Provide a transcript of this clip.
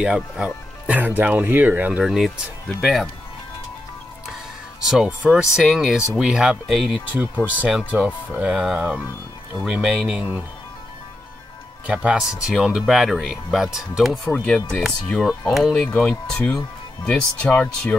Down here underneath the bed. So first thing is we have 82% of remaining capacity on the battery, but don't forget this, you're only going to discharge your